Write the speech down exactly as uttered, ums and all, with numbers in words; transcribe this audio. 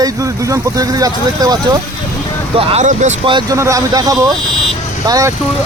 এই দু- দুজন প্রতিযোগিতা যাচ্ছে দেখতে পাচ্ছ। তো আরও বেশ কয়েকজনের আমি দেখাবো, তারা একটু।